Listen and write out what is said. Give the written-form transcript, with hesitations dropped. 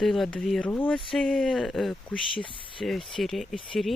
Дві рози, кущі сирені.